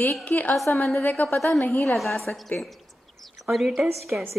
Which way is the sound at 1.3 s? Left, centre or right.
Centre.